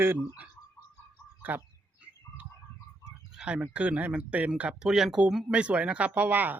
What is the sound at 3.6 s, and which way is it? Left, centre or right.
Speech, centre.